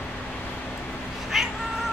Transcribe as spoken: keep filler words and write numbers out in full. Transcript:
(no speech)